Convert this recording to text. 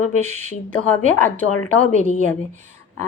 বেশ সিদ্ধ হবে আর জলটাও বেরিয়ে যাবে।